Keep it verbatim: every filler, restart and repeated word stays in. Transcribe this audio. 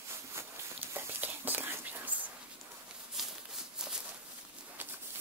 Tabii gençler biraz.